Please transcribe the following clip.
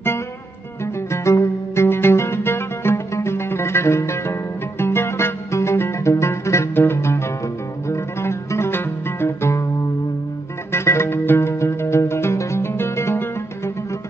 (no speech)